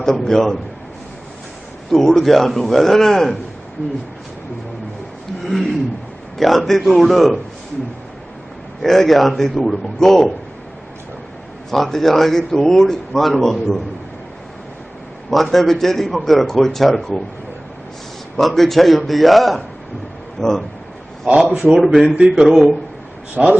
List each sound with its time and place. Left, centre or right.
0.0 s a man's voice: centre
1.9 s a man's voice: centre
5.4 s a man's voice: centre
8.8 s a man's voice: centre
11.7 s a man's voice: centre
15.3 s a man's voice: centre
18.3 s a man's voice: centre
21.5 s speech: centre
22.3 s a man's voice: centre